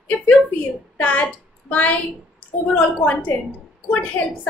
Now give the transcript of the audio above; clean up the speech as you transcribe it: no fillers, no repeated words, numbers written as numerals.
If you feel that my overall content could help